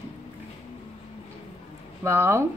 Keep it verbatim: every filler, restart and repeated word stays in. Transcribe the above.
Wow.